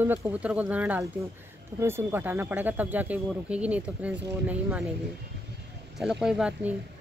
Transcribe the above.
मैं कबूतर को दाना डालती हूँ तो फ्रेंड्स उनको हटाना पड़ेगा, तब जाके वो रुकेगी, नहीं तो फ्रेंड्स वो नहीं मानेगी। चलो कोई बात नहीं।